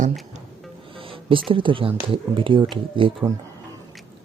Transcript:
বিস্তারিত জানতে ভিডিওটি দেখুন।